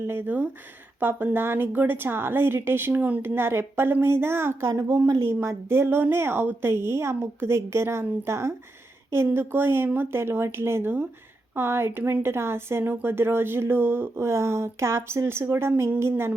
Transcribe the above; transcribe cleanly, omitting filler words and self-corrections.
లేదు. పాపం దానికి కూడా చాలా ఇరిటేషన్గా ఉంటుంది. ఆ రెప్పల మీద ఆ కనుబొమ్మలు ఈ మధ్యలోనే అవుతాయి, ఆ ముక్కు దగ్గర అంతా. ఎందుకో ఏమో తెలియట్లేదు. ఆయింట్మెంట్ రాసాను, కొద్ది రోజులు క్యాప్సిల్స్ కూడా మింగింది.